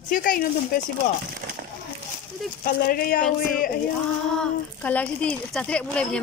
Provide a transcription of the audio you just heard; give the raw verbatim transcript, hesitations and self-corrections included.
ꯁꯤ ꯀꯩꯅꯣ ꯑꯗꯨꯝ ꯄꯦꯁꯤꯕꯣ ꯀꯂꯔꯒ ꯌꯥꯎꯋꯦ ꯑꯌꯥ। ꯀꯂꯔꯁꯤꯗꯤ ꯆꯥꯇ꯭ꯔꯦꯠꯃꯨꯛ ꯂꯩꯕꯅꯦ।